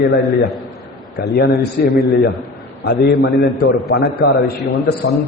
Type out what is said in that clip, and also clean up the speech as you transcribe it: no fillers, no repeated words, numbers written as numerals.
இல்லையா? கல்யாண விஷயம் இல்லையா? அதே மனிதன் ஒரு பணக்கார விஷயம் வந்து.